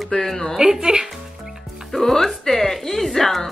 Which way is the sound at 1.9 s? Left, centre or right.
Centre.